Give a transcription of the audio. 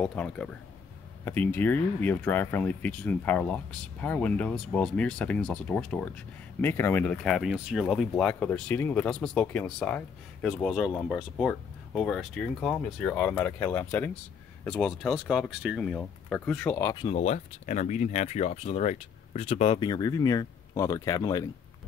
Tonneau cover. At the interior, we have driver-friendly features including power locks, power windows, as well as mirror settings, lots of door storage. Making our way into the cabin, you'll see your lovely black leather seating with adjustments located on the side, as well as our lumbar support. Over our steering column, you'll see our automatic headlamp settings, as well as a telescopic steering wheel, our cruise control option on the left, and our meeting hands-free option on the right, which is above being a rearview mirror, along with our cabin lighting.